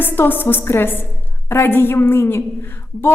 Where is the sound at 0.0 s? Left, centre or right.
Left.